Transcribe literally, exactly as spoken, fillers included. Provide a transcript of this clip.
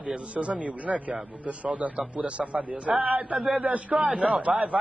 Os seus amigos, né, Quiabo? O pessoal da, da pura safadeza. Ah, tá doendo as costas? Não, vai, vai.